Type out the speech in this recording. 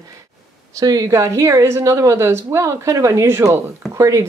So you got here is another one of those, well, kind of unusual QWERTY.